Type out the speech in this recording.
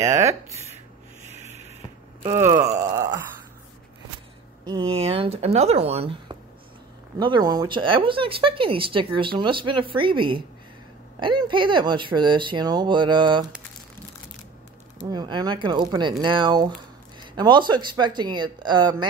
Ugh. And another one. Another one, which I wasn't expecting these stickers. It must have been a freebie. I didn't pay that much for this, you know, but I'm not going to open it now. I'm also expecting it.